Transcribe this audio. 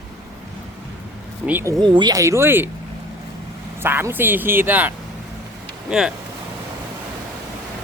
นี่โอ้โหใหญ่ด้วย3-4 ขีดอ่ะ เนี่ย